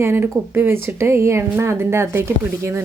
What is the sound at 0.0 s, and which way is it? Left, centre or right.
Speech, right.